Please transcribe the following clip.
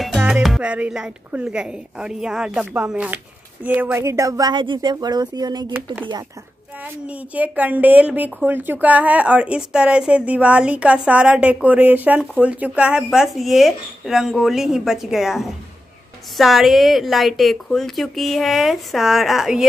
सारे fairy light खुल गए और यहाँ डब्बा में आ, ये वही डब्बा है जिसे पड़ोसियों ने गिफ्ट दिया था। फ्रेंड नीचे कंडेल भी खुल चुका है और इस तरह से दिवाली का सारा डेकोरेशन खुल चुका है, बस ये रंगोली ही बच गया है। सारे लाइटें खुल चुकी है, सारा ये।